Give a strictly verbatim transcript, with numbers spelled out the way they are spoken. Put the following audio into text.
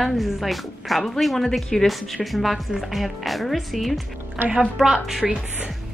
This is like probably one of the cutest subscription boxes I have ever received. I have brought treats.